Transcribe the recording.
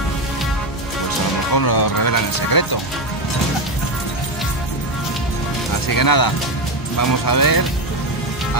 Pues a lo mejor nos revelan el secreto. Así que nada, vamos a ver.